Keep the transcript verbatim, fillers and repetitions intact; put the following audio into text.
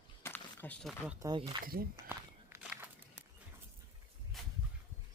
Kaç toprak daha getireyim.